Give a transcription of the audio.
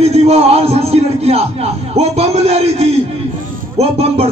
थी वो आरएसएस की लड़कियां, वो बम ले रही थी, वो बम।